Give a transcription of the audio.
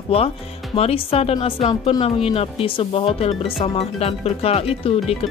Marisa dan Aslam pernah menginap di sebuah hotel bersama dan perkara itu.